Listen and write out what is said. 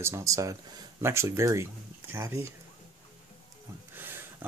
It's not sad. I'm actually very happy.